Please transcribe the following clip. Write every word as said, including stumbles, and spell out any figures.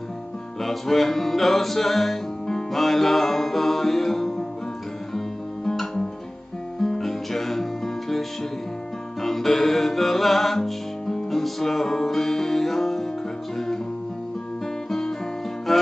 love's window, saying, "My love, are you within?" And gently she undid the latch, and slowly I crept in.